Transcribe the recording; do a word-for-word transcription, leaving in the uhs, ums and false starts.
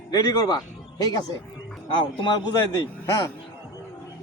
Ready করবা। ঠিক আছে। আও, তোমার বুঝাই দেই। হ্যাঁ।